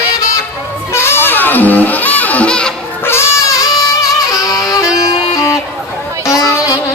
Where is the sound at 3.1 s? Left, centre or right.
Left.